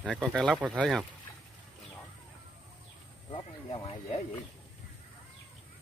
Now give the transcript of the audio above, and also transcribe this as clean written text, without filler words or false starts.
Này, con cá lóc có thấy không? Lóc nó ra ngoài dễ vậy.